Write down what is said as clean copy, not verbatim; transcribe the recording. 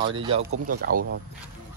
Thôi đi vô cúng cho cậu thôi.